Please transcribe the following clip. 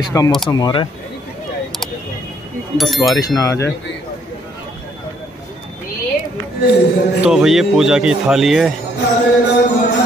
इसका मौसम हो रहा है, बस बारिश ना आ जाए। तो भैया पूजा की थाली है।